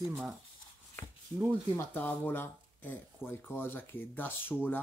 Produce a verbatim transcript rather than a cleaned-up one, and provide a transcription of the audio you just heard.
Ma l'ultima tavola è qualcosa che da sola.